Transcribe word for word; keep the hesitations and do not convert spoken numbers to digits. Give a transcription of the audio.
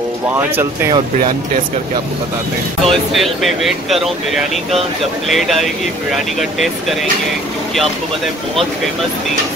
वहाँ चलते हैं और बिरयानी टेस्ट करके आपको बताते हैं। तो स्टिल मैं वेट कर रहा हूँ बिरयानी का, जब प्लेट आएगी बिरयानी का टेस्ट करेंगे, क्योंकि आपको पता है बहुत फेमस थी।